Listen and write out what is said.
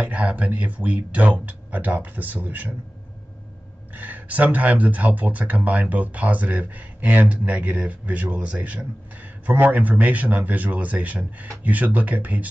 Happen if we don't adopt the solution. Sometimes it's helpful to combine both positive and negative visualization. For more information on visualization, you should look at page